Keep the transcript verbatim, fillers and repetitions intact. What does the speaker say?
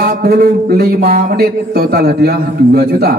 puluh lima menit, total hadiah dua juta.